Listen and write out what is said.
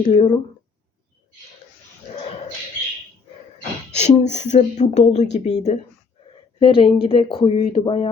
Siliyorum. Şimdi size bu dolu gibiydi. Ve rengi de koyuydu bayağı.